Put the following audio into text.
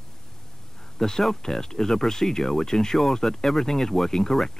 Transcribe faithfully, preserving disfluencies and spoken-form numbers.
The self-test is a procedure which ensures that everything is working correctly.